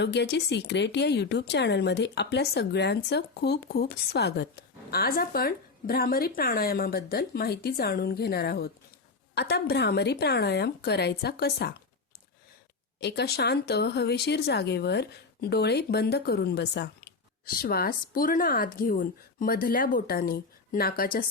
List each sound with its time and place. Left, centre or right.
0.0 s speech: left
13.0 s speech: left